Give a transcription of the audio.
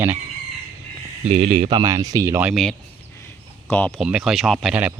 นะ หรือประมาณ 400 เมตร ก็ผมไม่ค่อยชอบไปเท่าไหร่